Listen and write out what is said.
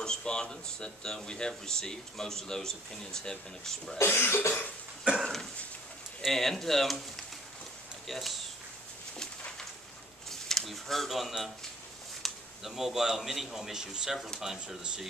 Correspondence that we have received. Most of those opinions have been expressed. And I guess we've heard on the mobile mini home issue several times here this